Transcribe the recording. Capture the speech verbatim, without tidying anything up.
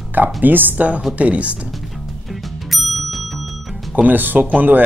Capista, roteirista. Começou quando eu